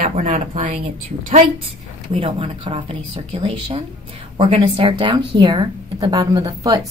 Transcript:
We're not applying it too tight. We don't want to cut off any circulation. We're going to start down here at the bottom of the foot.